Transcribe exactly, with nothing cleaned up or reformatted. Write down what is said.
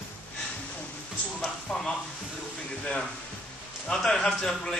It's all about thumb up, little finger down. Now, I don't have to have